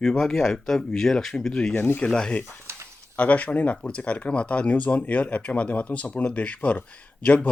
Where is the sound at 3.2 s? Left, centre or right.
Left.